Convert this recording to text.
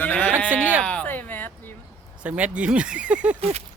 ฮักเสียงเรียบ ใส่แมสยิ้ม ใส่แมสยิ้ม.